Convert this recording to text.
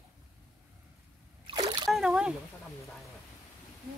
Đây rồi.